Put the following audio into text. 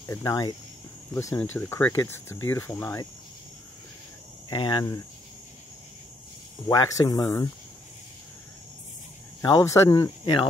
At night, listening to the crickets. It's a beautiful night. And waxing moon. And all of a sudden, you know,